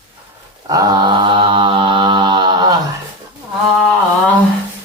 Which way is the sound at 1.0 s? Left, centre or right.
Right.